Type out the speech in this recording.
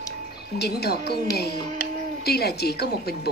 Vĩnh Thọ Cung này tuy là chỉ có một mình.